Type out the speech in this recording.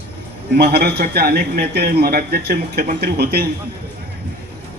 महाराष्ट्राचे अनेक नेते राज्याचे मुख्यमंत्री होते.